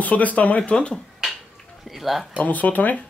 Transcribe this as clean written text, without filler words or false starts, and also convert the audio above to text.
Almoçou desse tamanho tanto? Sei lá. Almoçou também?